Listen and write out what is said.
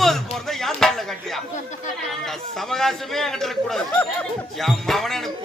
அது போறதா யார் நல்ல கட்டுறியா? அந்த சவகாசமே என்கிட்ட இருக்கக்கூடாது. என் மவனை எனக்கு.